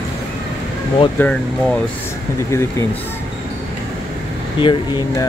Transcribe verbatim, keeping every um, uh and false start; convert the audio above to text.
Modern malls in the Philippines. Here in uh,